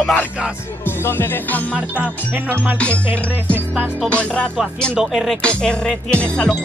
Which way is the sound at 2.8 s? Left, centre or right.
Centre.